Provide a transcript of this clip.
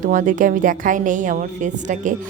তোমাদেরকে আমি দেখাই নেই আমার ফেসটাকে।